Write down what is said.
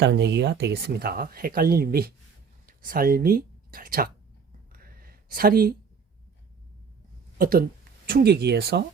얘기가 되겠습니다. 헷갈릴 미, 살미, 갈착. 살이 어떤 충격에 의해서